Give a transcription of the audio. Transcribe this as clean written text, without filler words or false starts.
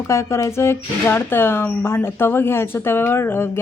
काय करायचं, एक जाड भांड तवं घ्यायचं, तव्यावर.